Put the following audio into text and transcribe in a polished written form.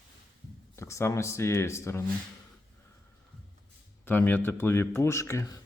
Так само з цієї сторони. Там є теплові пушки.